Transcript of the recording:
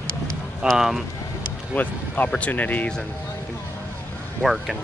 With opportunities and work and